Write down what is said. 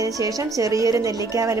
ശേഷം ചെറിയൊരു നെല്ലിക്ക.